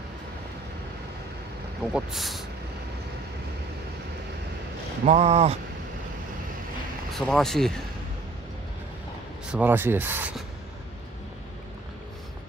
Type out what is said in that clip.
露骨。まあ素晴らしい、素晴らしいです。